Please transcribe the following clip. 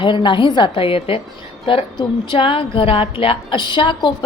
नाही जाता येते, तर तुमच्या घरातल्या अशा कोपऱ्यात.